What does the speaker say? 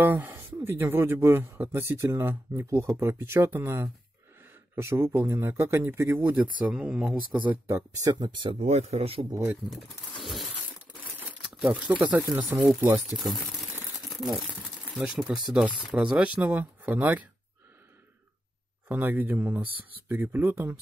Видим, вроде бы относительно неплохо пропечатанная, хорошо выполненная. Как они переводятся, ну, могу сказать так, 50 на 50. Бывает хорошо, бывает нет. Так, что касательно самого пластика. Ну, начну, как всегда, с прозрачного. Фонарь. Фонарь, видим, у нас с переплетом.